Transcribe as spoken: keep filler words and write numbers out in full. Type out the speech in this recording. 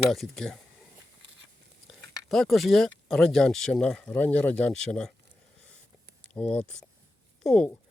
Знахідки. Також є радянщина, рання радянщина. От. Ну,